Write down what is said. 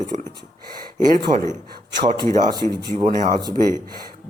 চলেছে। এর ফলে ছটি রাশির জীবনে আসবে।